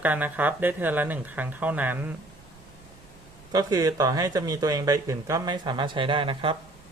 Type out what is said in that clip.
กันนะครับ ได้ turn ละ1ครั้งเท่านั้น ก็คือต่อให้จะมีตัวเองใบอื่นก็ไม่สามารถใช้ได้นะครับ